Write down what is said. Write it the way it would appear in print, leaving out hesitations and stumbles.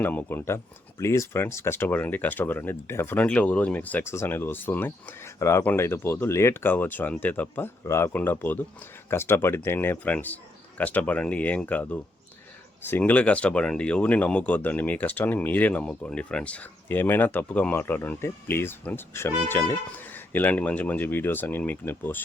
నమ్ముకుంటా. Please friends, కష్టపడండి, కష్టపడండి. Definitely ఒకరోజు మీకు సక్సెస్ అనేది వస్తుంది. రాకుండా అయితే పోదు. లేట్ కావచ్చు అంతే తప్ప రాకుండా పోదు. కష్టపడితేనే ఫ్రెండ్స్, కష్టపడండి, ఏం కాదు. సింగిల్గా కష్టపడండి, ఎవరిని నమ్ముకోవద్దండి. మీ కష్టాన్ని మీరే నమ్ముకోండి ఫ్రెండ్స్. ఏమైనా తప్పుగా మాట్లాడుంటే ప్లీజ్ ఫ్రెండ్స్ క్షమించండి. ఇలాంటి మంచి మంచి వీడియోస్ అన్ని మీకు నేను పోస్ట్.